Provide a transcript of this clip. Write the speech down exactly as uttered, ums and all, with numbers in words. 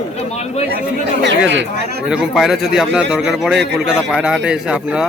ঠিক আছে, এরকম পায়রা যদি আপনার দরকার পড়ে, কলকাতা পায়রা হাটে এসে আপনারা।